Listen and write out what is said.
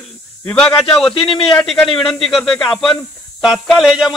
विभागाच्या वतीने मी या ठिकाणी विनंती करतोय की आपण तात्काळ ह्याच्यामध्ये.